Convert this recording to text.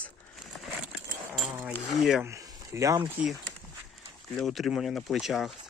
Є лямки для утримання на плечах.